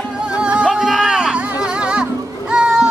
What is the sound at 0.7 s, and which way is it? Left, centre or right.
Music, centre.